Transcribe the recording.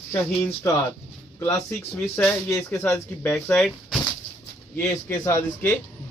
Shaheen star classic Swiss है। ये इसके साथ इसकी बैक साइड, ये इसके साथ इसके।